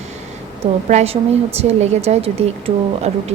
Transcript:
তো প্রায় সময় হচ্ছে লেগে যায় যদি একটু রুটি।